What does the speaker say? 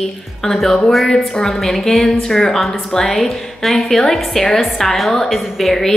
On the billboards or on the mannequins or on display. And I feel like Sarah's style is very